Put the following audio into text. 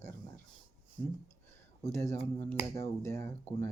करणार? उद्या जाऊन म्हणलं का उद्या कोणा.